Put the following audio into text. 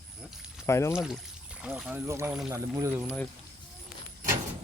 Final লাগবে। পানি লোক নাহলে মরে দেবো না।